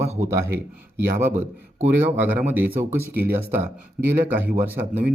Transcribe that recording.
होत आहे. याबाबत कोरेगाव आगारामध्ये चौकशी केली असता गेल्या काही वर्षात नवीन.